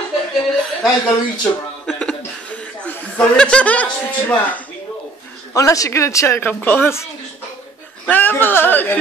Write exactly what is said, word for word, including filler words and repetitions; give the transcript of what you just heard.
Now you've got to eat them. You've got to eat them without spitting them out. Unless you're going to choke, of course. Let me have a look.